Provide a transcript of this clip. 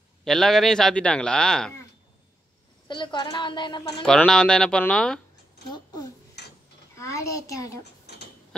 எல்லா கடையும் சாத்திட்டாங்களா? சொல்லு, கொரோனா வந்தா என்ன பண்ணணும்? கொரோனா வந்தால் என்ன பண்ணணும்? ஆடே.